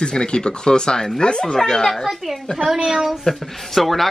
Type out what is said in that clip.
He's gonna keep a close eye on this little guy. Are you trying to clip your toenails? So we're not